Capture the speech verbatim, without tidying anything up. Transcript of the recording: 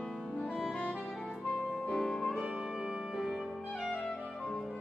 (no speech)